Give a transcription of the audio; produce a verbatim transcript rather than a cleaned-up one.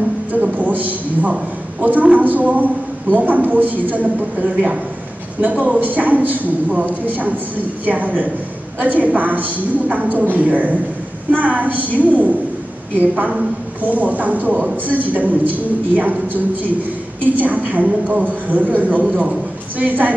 这个婆媳哈，我常常说模范婆媳真的不得了，能够相处哦，就像自己家人，而且把媳妇当作女儿，那媳妇也帮婆婆当作自己的母亲一样的尊敬，一家才能够和乐融融。所以在。